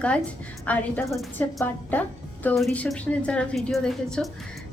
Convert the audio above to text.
কাজ। আর এটা হচ্ছে পাটটা। তো রিসেপশনে যারা ভিডিও দেখেছো।